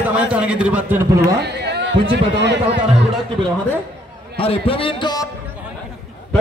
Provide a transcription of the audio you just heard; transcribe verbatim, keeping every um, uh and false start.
තමයි තරඟ ඉදිරිපත් වෙන්න පුළුවන්. පුංචි පැටවුන්ට තව තරඟ ගොඩක් තිබෙනවා. හරි? හරි ප්‍රවීන්.